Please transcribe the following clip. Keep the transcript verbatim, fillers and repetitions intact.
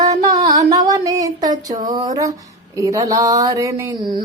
ನವನೀತ ಚೋರ, ಇರಲಾರೆ ನಿನ್ನ.